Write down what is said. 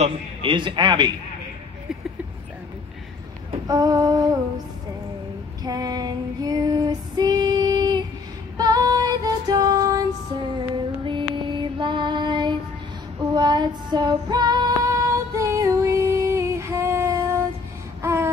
Is Abby. Oh, say, can you see by the dawn's early light what so proudly we hailed?